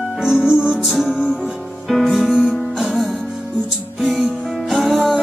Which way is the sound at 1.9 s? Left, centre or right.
Centre.